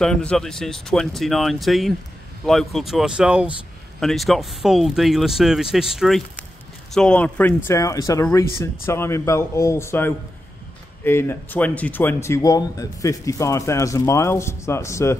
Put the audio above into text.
Owner's had it since 2019, local to ourselves, and it's got full dealer service history. It's all on a printout. It's had a recent timing belt also in 2021 at 55,000 miles. So that's